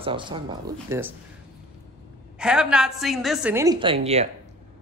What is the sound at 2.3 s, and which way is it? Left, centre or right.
A woman's voice, centre.